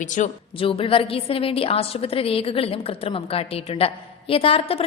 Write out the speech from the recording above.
ജൂബിൾ വർഗീസിന് വേണ്ടി ആശുപത്രി രേഖകളിലും കൃത്രിമം കാട്ടിയിട്ടുണ്ട്. യഥാർത്ഥ.